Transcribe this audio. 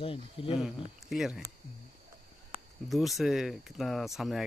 Clear है ना? Clear है। दूर से कितना सामने आ।